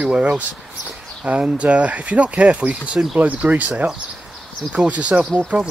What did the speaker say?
Everywhere else. And if you're not careful, you can soon blow the grease out and cause yourself more problems.